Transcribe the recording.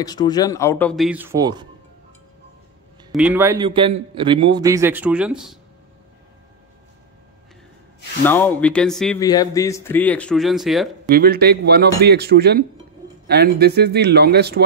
Extrusion out of these four. Meanwhile, you can remove these extrusions. Now we can see we have these three extrusions here. We will take one of the extrusion, and this is the longest one.